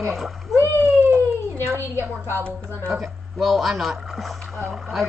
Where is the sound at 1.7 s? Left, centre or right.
Right.